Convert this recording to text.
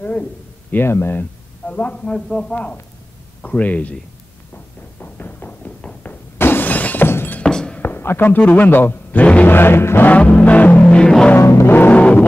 Hey. Yeah, man. I locked myself out. Crazy. I come through the window. Daylight come and me want go.